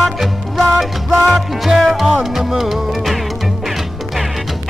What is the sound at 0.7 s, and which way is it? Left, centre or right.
Music, right.